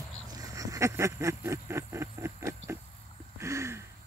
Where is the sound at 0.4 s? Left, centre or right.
Centre.